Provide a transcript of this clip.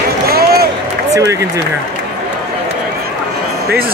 Let's see what he can do here. Bases.